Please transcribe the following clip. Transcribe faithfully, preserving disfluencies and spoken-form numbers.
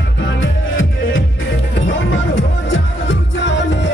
हमर हो जा तू जाने।